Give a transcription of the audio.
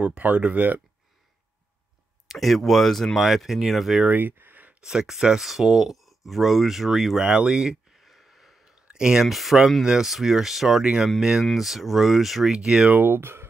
Were part of it. It was, in my opinion, a very successful rosary rally. And from this, we are starting a men's rosary guild.